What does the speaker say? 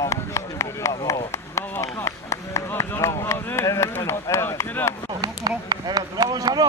İşte bu, bravo. Bravo. Bravo. Evet, Cano, evet. Bravo. Evet, bravo Cano.